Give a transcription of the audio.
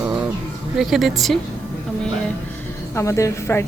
রেখে দিচ্ছি আমি আমাদের ফ্রাইড।